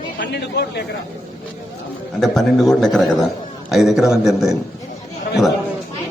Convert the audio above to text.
12 కోట్లు ఎకరా. అంటే 12 కోట్ల ఎకరా కదా. 5 ఎకరాలు అంటే ఎంత అయింది కదా?